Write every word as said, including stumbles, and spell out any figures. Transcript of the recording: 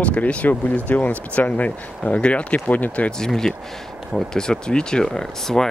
Скорее всего, были сделаны специальные грядки, поднятые от земли. Вот, то есть, вот видите, сваи.